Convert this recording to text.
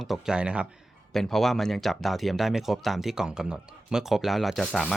ตกใจนะครับ เป็นเพราะว่ามันยังจับดาวเทียมได้ไม่ครบตามที่กล่องกำหนด เมื่อครบแล้วเราจะสามารถ